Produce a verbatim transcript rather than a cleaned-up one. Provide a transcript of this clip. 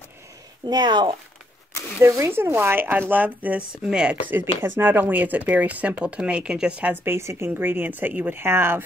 Now, the reason why I love this mix is because not only is it very simple to make and just has basic ingredients that you would have.